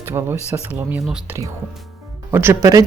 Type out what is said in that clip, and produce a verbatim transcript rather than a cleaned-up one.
Волосся солом'яну стріху. Отже, передні